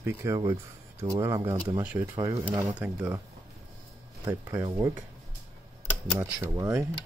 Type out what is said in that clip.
Speaker work too well. I'm gonna demonstrate for you, and I don't think the tape player work. Not sure why.